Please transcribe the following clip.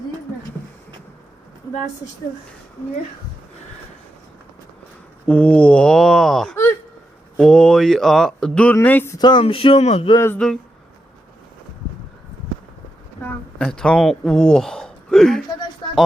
Değil mi? Ben sıçtım. Niye? Oha. Oy a dur neyse tamam bir şey olmaz biraz dur. Tamam. E tamam. Oha. Arkadaşlar.